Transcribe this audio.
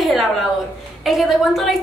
El hablador, el que te cuenta la